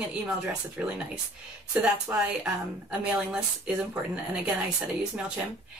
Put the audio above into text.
An email address is really nice. So that's why a mailing list is important. And again, I said I use MailChimp.